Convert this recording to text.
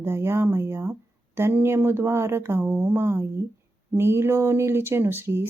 దయామయ ధన్యము ద్వారక ఓమాయి నీలో నిలిచెను శ్రీ.